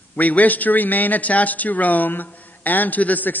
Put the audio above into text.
We wish to remain attached to Rome and to the